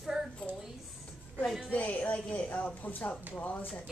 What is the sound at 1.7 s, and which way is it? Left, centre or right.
Speech, left.